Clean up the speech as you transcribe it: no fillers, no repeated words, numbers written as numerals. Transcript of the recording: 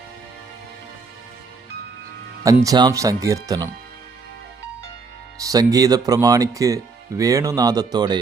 അഞ്ചാം സങ്കീർത്തനം. സംഗീതപ്രമാണിക്ക് വേണുനാദത്തോടെ.